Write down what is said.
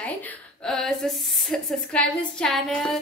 So subscribe his channel.